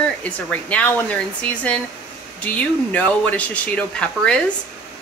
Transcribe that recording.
Is it right now when they're in season? Do you know what a shishito pepper is?